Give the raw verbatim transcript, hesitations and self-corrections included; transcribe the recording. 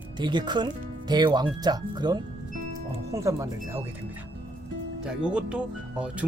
되게 큰 대왕자 그런 어, 홍산 마늘이 나오게 됩니다. 자, 요것도 어, 주